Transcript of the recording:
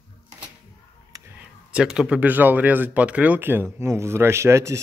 Те, кто побежал резать подкрылки, ну, возвращайтесь.